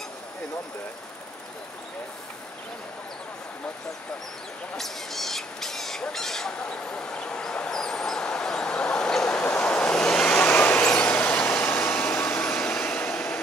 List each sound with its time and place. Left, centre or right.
4.7 s speech: centre
6.6 s vehicle: centre
12.7 s train: left